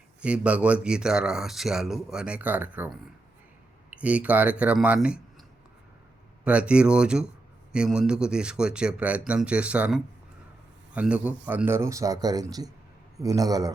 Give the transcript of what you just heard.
ఈ భగవద్గీత రహస్యాలు అనే కార్యక్రమం. ఈ కార్యక్రమాన్ని ప్రతిరోజు మీ ముందుకు తీసుకొచ్చే ప్రయత్నం చేస్తాను. అందుకు అందరూ సహకరించి వినగలరు.